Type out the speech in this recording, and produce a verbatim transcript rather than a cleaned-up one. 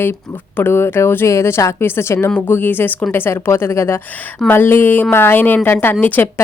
ఇప్పుడు రోజు ఏదో చాక్పీస్తో చిన్న ముగ్గు గీసేసుకుంటే సరిపోతుంది కదా. మళ్ళీ మా ఆయన ఏంటంటే అన్నీ చెప్పారు.